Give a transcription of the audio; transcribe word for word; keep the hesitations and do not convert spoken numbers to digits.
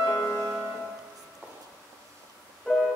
(no speech)